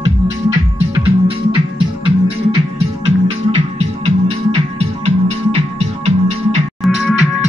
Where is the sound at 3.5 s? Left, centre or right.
Centre.